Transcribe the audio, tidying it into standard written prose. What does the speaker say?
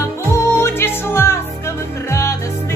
Будешь ласковых, радостных.